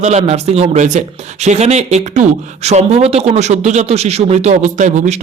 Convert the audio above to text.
আর nursing home রয়েছে। সেখানে একটু সম্ভবত কোনো সদ্যজাত শিশু মৃত অবস্থায় ভূমিষ্ঠ।